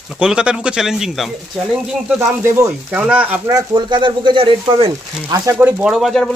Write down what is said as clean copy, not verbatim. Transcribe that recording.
কলকাতার বুকে চ্যালেঞ্জিং দাম। চ্যালেঞ্জিং তো দাম দেবই, কেননা আপনারা কলকাতার বুকে যা রেট পাবেন, আশা করি বড় বাজার।